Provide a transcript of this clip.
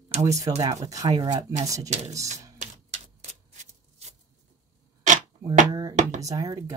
I always feel that with higher up messages. Where you desire to go.